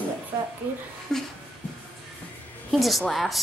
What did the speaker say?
That fat kid. He just laughs.